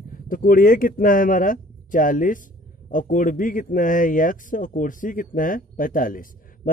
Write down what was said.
तो कोण ए कितना है हमारा 40 और कोण बी कितना है एक्स और कोण सी कितना है 45।